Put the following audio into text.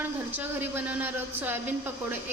घरच्या घरी बनवणार आहोत सोयाबीन पकोडे.